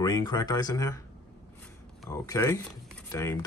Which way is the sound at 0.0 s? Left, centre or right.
Centre.